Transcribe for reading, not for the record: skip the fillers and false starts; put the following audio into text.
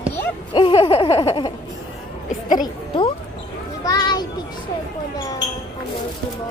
Yep. Stricto? Diba I picture ko na ano si.